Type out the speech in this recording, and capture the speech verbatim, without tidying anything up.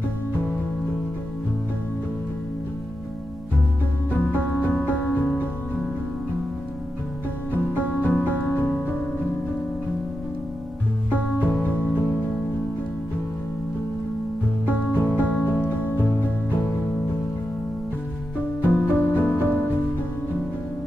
(no speech)